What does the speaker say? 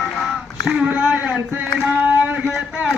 शिवरायांचे नाव घेता.